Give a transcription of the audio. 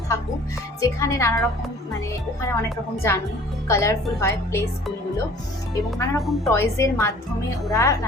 থাকুক, যেখানে নানা রকম মানে ওখানে অনেক রকম জানি খুব কালারফুল হয় প্লে স্কুলগুলো এবং নানা রকম টয়েসের মাধ্যমে ওরা।